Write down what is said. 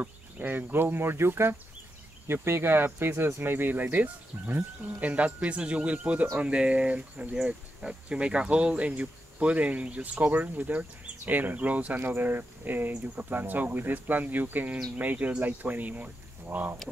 Grow more yucca. You pick pieces maybe like this, and that pieces you will put on the earth. You make a hole and you put and just cover with earth, and grows another yucca plant. So with this plant you can make like 20 more. Wow.